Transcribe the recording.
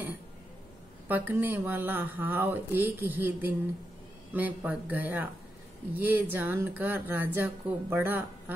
पकने वाला हाव एक ही दिन में पक गया। ये जानकर राजा को बड़ा।